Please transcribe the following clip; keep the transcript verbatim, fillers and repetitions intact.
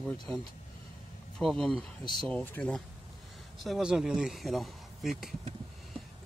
And problem is solved, you know. So it wasn't really, you know, big.